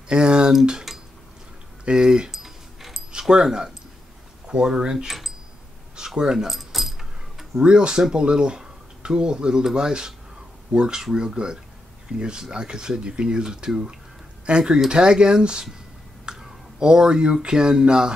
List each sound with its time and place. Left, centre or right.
0.1 s speech: right
0.9 s dishes: centre
1.9 s speech: centre
2.3 s a sound: centre
3.1 s speech: centre
5.9 s keys jangling: right
6.4 s keys jangling: centre
7.6 s speech: right
16.3 s a sound: right
16.8 s speech: centre